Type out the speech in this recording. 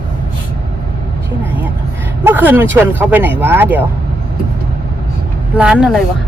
ที่ไหนอะเมื่อคืนมันชวนเขาไปไหนวะ เดี๋ยว ร้านอะไรวะ